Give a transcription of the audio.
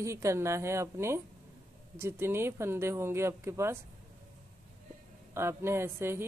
ही करना है। अपने जितने फंदे होंगे आपके पास, आपने ऐसे ही।